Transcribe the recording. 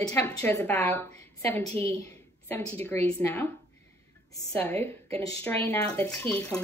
The temperature is about 70 degrees now. So I'm gonna strain out the tea from